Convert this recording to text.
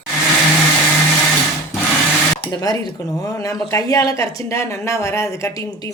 இந்த மாதிரி இருக்கணும். நம்ம கையால் கரைச்சிண்டா நன்னா வராது, கட்டி முட்டி.